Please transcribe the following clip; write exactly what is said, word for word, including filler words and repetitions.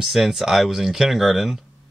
Since I was in kindergarten.